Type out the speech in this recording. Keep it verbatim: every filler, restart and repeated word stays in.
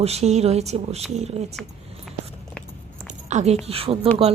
বসেই রয়েছে, বসেই রয়েছে। আগে কি সুন্দর গলা।